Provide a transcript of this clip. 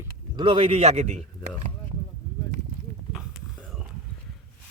দুলো ভাই দিই আগে দিই। দাও।